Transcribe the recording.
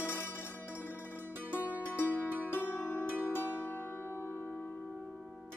(no speech)